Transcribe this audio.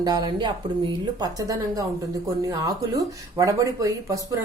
ఉండాలండి. అప్పుడు మీ ఇల్లు పచ్చదనంగా ఉంటుంది. కొన్ని ఆకులు వడబడిపోయి పసుపు